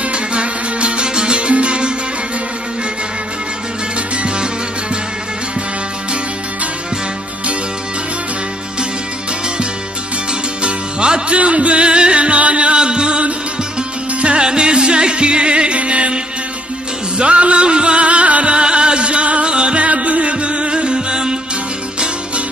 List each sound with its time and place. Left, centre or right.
0.1 s music: right
10.6 s music: right
17.2 s music: right